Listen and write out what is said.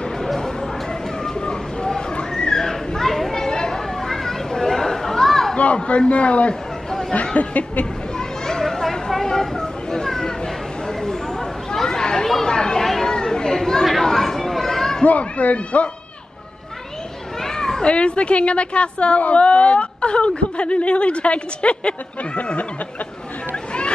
Go on, Finn, nearly. Go on, Finn, up. Who's the king of the castle? Whoa. Uncle Ben nearly decked it.